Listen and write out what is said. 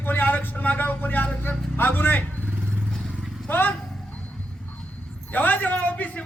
कोणी आरक्षण मागावं, कोणी आरक्षण मागू नये. पण जेव्हा जेव्हा ओबीसी.